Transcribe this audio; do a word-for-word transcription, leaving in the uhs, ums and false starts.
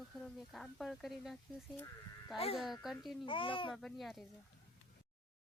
ખરો મેં કામ પણ કરી નાખ્યું છે. તો આજે કન્ટિન્યુ બ્લોગમાં બન્યા રહેજો.